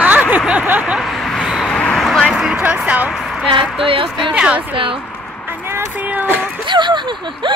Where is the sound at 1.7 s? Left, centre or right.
Centre.